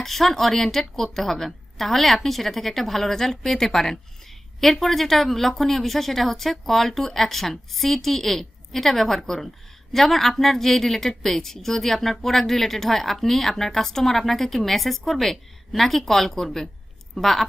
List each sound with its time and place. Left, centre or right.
0.0 s a woman's voice: centre